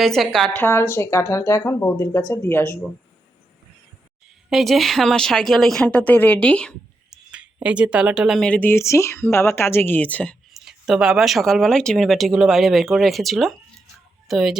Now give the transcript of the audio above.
হয়েছে কাঁঠাল, সেই কাঁঠালটা এখন বৌদির কাছে দিয়ে আসবো। এই যে আমার সাইকেল এইখানটাতে রেডি, এই যে তালা টালা মেরে দিয়েছি। বাবা কাজে গিয়েছে, তো বাবা সকালবেলায় টিফিন বাটিগুলো বাইরে বের করে রেখেছিল। তো এই যে।